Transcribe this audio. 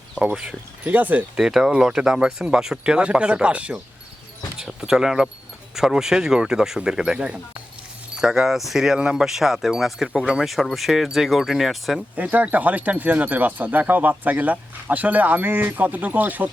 অবশ্যই। ঠিক আছে। তো এটাও লটে দাম রাখছেন 62,500 টাকা। 500। আচ্ছা, তো চলেন আমরা সর্বশেষ গরুটি দর্শকদেরকে দেখাই। দেখেন। কাকা, সিরিয়াল নাম্বার 7 এবং আজকের প্রোগ্রামের সর্বশেষ যে গরুটি নিয়ে আসছেন, এটা একটা হলস্টাইন ফ্রিজিয়ান জাতের বাচ্চা। দেখাও বাচ্চা গেলা। আসলে আমি কতটুকু সত্য।